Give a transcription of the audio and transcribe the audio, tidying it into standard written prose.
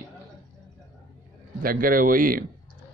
దగ్గర పోయి.